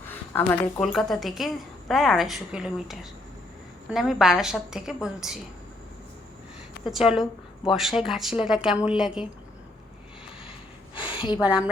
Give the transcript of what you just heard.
আমাদের কলকাতা থেকে প্রায় 250 কিলোমিটার, মানে আমি বারাসাত থেকে বলছি। তো চলো, বর্ষায় ঘাটশিলাটা কেমন লাগে। এবার আমরা।